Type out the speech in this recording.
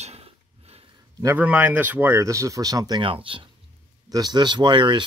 Never mind this wire. This is for something else. This wire is